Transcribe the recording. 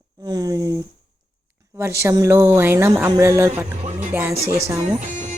వర్షంలో అయినా అంబ్రెల్లాలు పట్టుకొని డ్యాన్స్ చేసాము.